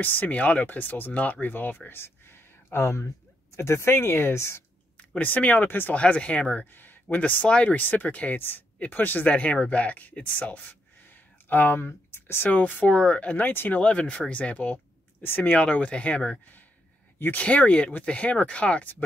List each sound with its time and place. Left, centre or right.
0.0 s speech: left
0.7 s speech: left
4.9 s speech: left
5.9 s speech: left
7.4 s speech: centre
7.7 s speech: left
12.4 s speech: left
15.2 s speech: left
15.5 s speech: centre